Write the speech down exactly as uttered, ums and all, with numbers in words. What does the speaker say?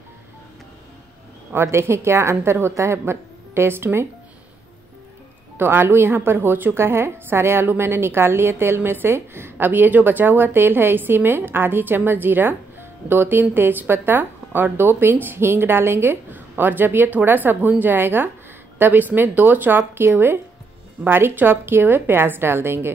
और देखें क्या अंतर होता है टेस्ट में। तो आलू यहाँ पर हो चुका है, सारे आलू मैंने निकाल लिए तेल में से। अब ये जो बचा हुआ तेल है इसी में आधी चम्मच जीरा, दो तीन तेज पत्ता और दो पिंच हींग डालेंगे। और जब ये थोड़ा सा भुन जाएगा तब इसमें दो चॉप किए हुए बारीक चॉप किए हुए प्याज डाल देंगे।